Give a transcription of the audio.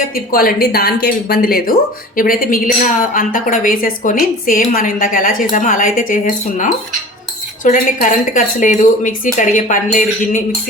తిప్పుకోవాలండి, దానికేం ఇబ్బంది లేదు. ఇప్పుడైతే మిగిలిన అంతా కూడా వేసేసుకొని సేమ్ మనం ఇందాక ఎలా చేసామో అలా అయితే చేసేసుకుందాం. చూడండి, కరెంట్ ఖర్చు లేదు, మిక్సీ కడిగే పని లేదు, గిన్నె మిక్సీ.